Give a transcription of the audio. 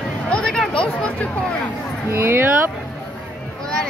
Oh, they got Ghostbuster cars. Yep. Well, that